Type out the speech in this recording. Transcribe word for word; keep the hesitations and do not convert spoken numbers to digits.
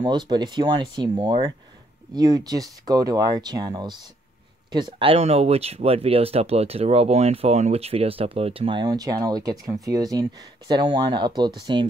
But if you want to see more, you just go to our channels. Because I don't know which what videos to upload to the RoboInfo and which videos to upload to my own channel. It gets confusing because I don't want to upload the same.